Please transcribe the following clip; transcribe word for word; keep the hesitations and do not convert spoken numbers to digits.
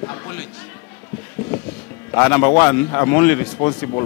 Apology. Uh, number one, I'm only responsible.